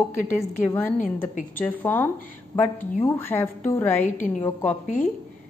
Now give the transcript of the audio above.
It is given in the picture form, but you have to write in your copy.